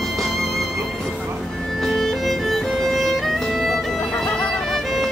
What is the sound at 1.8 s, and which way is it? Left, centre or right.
Music, centre.